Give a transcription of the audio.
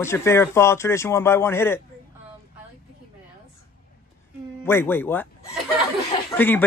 What's your favorite fall tradition? One by one, hit it. I like picking bananas. Wait, wait, what? Picking